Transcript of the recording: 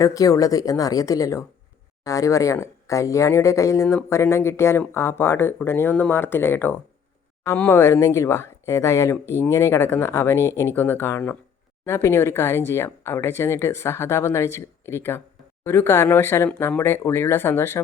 ആരൊക്കെയാ ഉള്ളത് എന്നറിയത്തില്ലല്ലോ. ആര് പറയാണ്, കല്യാണിയുടെ കയ്യിൽ നിന്നും ഒരെണ്ണം കിട്ടിയാലും ആ പാട് ഉടനെയൊന്നും മാറത്തില്ല കേട്ടോ. അമ്മ വരുന്നെങ്കിൽ വാ, ഏതായാലും ഇങ്ങനെ കിടക്കുന്ന അവനെ എനിക്കൊന്ന് കാണണം. എന്നാൽ പിന്നെ ഒരു കാര്യം ചെയ്യാം, അവിടെ ചെന്നിട്ട് സഹതാപം നടിച്ച് ഇരിക്കാം. ഒരു കാരണവശാലും നമ്മുടെ ഉള്ളിലുള്ള സന്തോഷം.